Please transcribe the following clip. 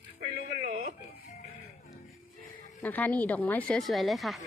ไม่รู้มันเหรอ นะคะ นี่ดอกไม้สวยๆเลยค่ะ